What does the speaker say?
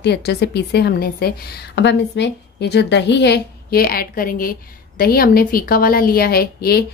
ही अच्छे से पीसे हमने इसे। अब हम इसमें ये जो दही है ये ऐड करेंगे। दही हमने फीका वाला लिया है, ये।